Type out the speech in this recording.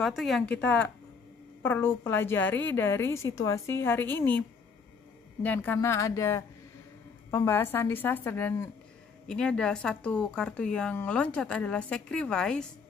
Sesuatu yang kita perlu pelajari dari situasi hari ini. Dan karena ada pembahasan disaster dan ini ada satu kartu yang loncat adalah sacrifice.